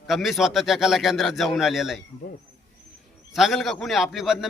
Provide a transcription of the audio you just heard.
का मी स्वतः त्या कला केंद्रात जाऊन आलेला आहे? सांगेल का कुणी आपली बदनामी?